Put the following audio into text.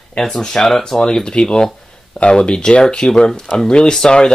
And some shout-outs I want to give to people would be JR Cuber. I'm really sorry that